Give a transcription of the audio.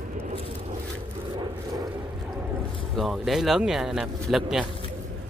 Rồi đế lớn nha anh em, lực nha.